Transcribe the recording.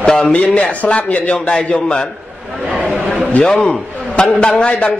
តើមានអ្នកស្លាប់ញាតិញោមដែរយំបានយំប៉ិនដឹងហើយដឹង។